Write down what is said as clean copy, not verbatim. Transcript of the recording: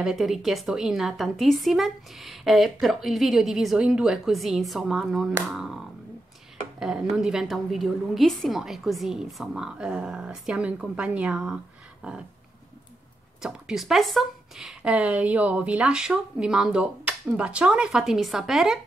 Avete richiesto in tantissime, però il video è diviso in due così insomma non diventa un video lunghissimo e così insomma stiamo in compagnia insomma, più spesso. Io vi lascio, vi mando un bacione, fatemi sapere.